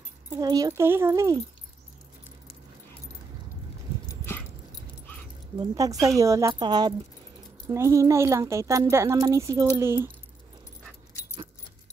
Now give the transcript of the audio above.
Are you okay, Holly? Buntag sa'yo, lakad. Hinay-hinay lang kay tanda naman ni si Holly.